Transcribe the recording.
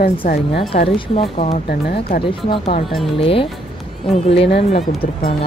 சாரிங்க, கரிஷ்மா காட்டனு. கரிஷ்மா காட்டன்லேயே உங்களுக்கு லினனில் கொடுத்துருப்பாங்க.